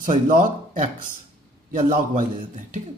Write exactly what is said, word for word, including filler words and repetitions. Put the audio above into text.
Sorry log x या log Y ले लेते हैं, ठीक है।